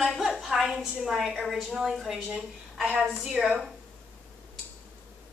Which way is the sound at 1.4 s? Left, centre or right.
Centre.